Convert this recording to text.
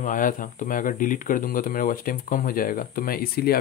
आया था, तो मैं अगर डिलीट कर दूंगा तो मेरा वॉच टाइम कम हो जाएगा। तो मैं इसीलिए।